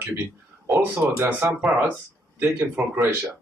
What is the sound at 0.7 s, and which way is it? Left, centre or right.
Speech, right.